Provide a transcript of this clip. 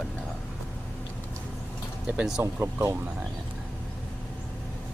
นะครับ จะเป็นทรงกลมๆนะฮะเนี่ย